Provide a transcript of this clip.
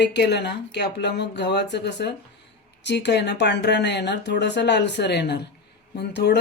केलं ना की आपलं मग गव्हाचं कसं चीक आहे ना पांढरा नाही येणार, थोडासा लालसर येणार. म्हणून थोडं.